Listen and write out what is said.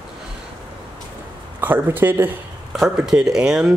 Carpeted and